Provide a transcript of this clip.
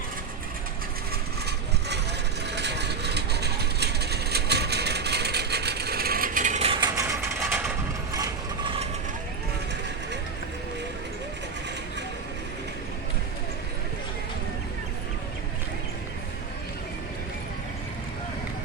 (no speech)